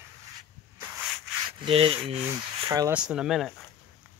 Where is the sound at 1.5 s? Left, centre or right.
Right.